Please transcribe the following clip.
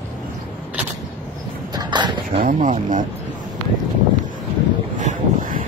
Come on, Nut.